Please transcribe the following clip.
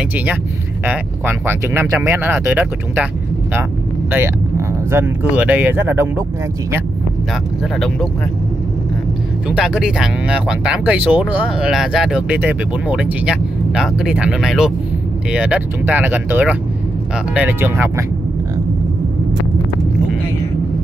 Anh chị nhá. Đấy, khoảng khoảng chừng 500 m nữa là tới đất của chúng ta. Đó, đây ạ, dân cư ở đây rất là đông đúc nha anh chị nhá. Đó, rất là đông đúc ha. Chúng ta cứ đi thẳng khoảng 8 cây số nữa là ra được DT741 anh chị nhá. Đó, cứ đi thẳng đường này luôn. Thì đất của chúng ta là gần tới rồi. Đó, đây là trường học này.